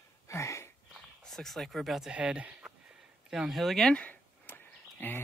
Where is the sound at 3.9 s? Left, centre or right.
Left.